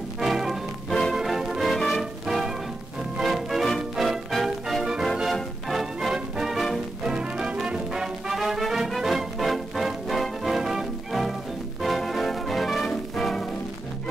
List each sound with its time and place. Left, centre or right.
0.2 s music: centre
0.8 s music: centre
1.1 s music: centre
1.8 s music: centre
6.5 s music: centre
7.1 s music: centre